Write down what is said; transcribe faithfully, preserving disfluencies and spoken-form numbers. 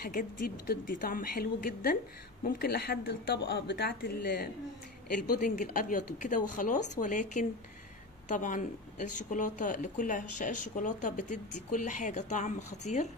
الحاجات دي بتدي طعم حلو جدا. ممكن لحد الطبقة بتاعه البودنج الأبيض وكده وخلاص، ولكن طبعا الشوكولاتة لكل عشاق الشوكولاتة بتدي كل حاجة طعم خطير.